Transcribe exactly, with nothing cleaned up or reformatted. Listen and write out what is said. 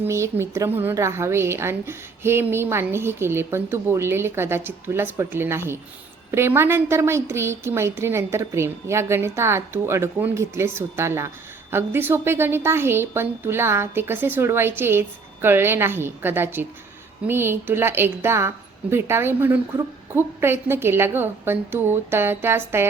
मी एक मित्र म्हणून राहावे अन हे मी मान्यही केले. पण तू बोललेले कदाचित तुलाच पटले नाही. प्रेमानंतर मैत्री की मैत्रीनंतर प्रेम या गणितात तू अडकवून घेतलेस स्वतःला. अगदी सोपे गणित आहे, पण तुला ते कसे सोडवायचेच कळले नाही कदाचित. मी तुला एकदा भेटावे म्हणून खूप खूप प्रयत्न केला गं, पण तू त्यास तयार.